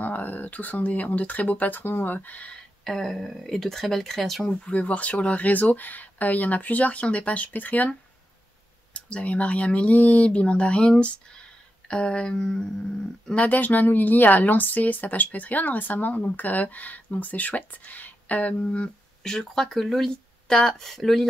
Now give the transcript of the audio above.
Tous ont des très beaux patrons et de très belles créations que vous pouvez voir sur leur réseau. Il y en a plusieurs qui ont des pages Patreon. Vous avez Marie-Amélie, Bimandarines. Nadège Nanoulili a lancé sa page Patreon récemment, donc c'est chouette. Je crois que Loli.